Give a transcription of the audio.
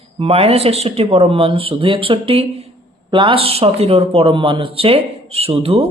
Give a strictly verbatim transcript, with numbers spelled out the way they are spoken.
Minus একষট্টি পরম মান শুধু একষট্টি, প্লাস সতেরোর পরম মান হচ্ছে শুধু।